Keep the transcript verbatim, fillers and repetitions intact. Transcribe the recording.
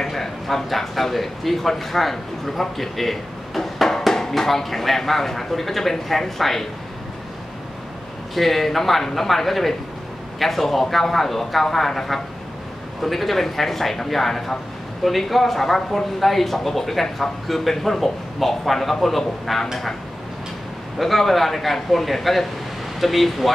เนี่ยทำจากสแตนเลสที่ค่อนข้างคุณภาพเกรด A มีความแข็งแรงมากเลยฮะตัวนี้ก็จะเป็นแท้งใส่ เคน้ำมันน้ำมันก็จะเป็นแก๊สโซฮอล์เก้าสิบห้า หรือว่า เก้าสิบห้า นะครับ ตัวนี้ก็จะเป็นแท้งใส่น้ำยานะครับ ตัวนี้ก็สามารถพ่นได้ สอง ระบบด้วยกันครับ คือเป็นพ่นระบบหมอกควันแล้วก็พ่นระบบน้ำนะฮะ แล้วก็เวลาในการพ่นเนี่ยก็จะจะมีหัว